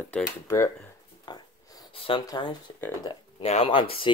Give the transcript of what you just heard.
There's a bird. Sometimes now I'm